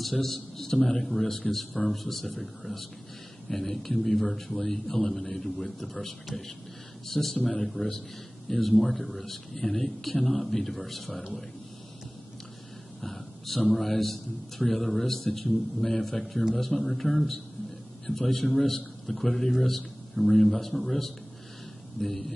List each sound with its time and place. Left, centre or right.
0.0 s a man's voice: centre
13.0 s a sound: centre
13.7 s a man's voice: centre